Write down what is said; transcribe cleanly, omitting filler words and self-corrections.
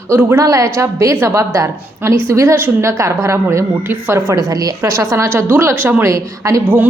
रुग्णालयाच्या बेजबाबदार आणि सुविधाशून्य कारभारामुळे मोठी फरफड झाली आहे. प्रशासनाच्या दुर्लक्षामुळे आणि भोंगळ.